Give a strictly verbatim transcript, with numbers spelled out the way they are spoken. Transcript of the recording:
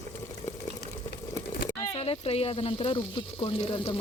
ಮಸಾಲೆ ಫ್ರೈ ಆದ ನಂತರ ರುಬ್ಬಿಟ್ಕೊಂಡಿರೋಂಥ.